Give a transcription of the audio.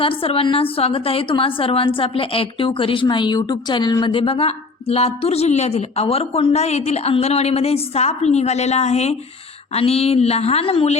नमस्कार सर्वांना, स्वागत आहे तुम्हा सर्वांचं आपल्या ॲक्टिव्ह करिश्मा यूट्यूब चॅनलमध्ये. बघा, लातूर जिल्ह्यातील अवरकोंडा येथील अंगणवाडीमध्ये साप निघालेला आहे आणि लहान मुले.